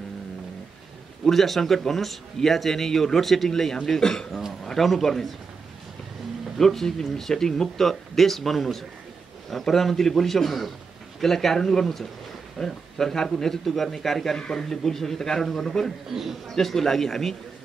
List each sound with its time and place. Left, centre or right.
1.2 s a man's voice: centre
4.0 s a man's voice: centre
4.6 s a man's voice: centre
6.6 s a man's voice: centre
13.7 s a man's voice: centre
16.1 s a man's voice: centre
16.4 s a man's voice: centre